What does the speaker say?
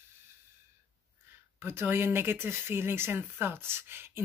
Put all your negative feelings and thoughts.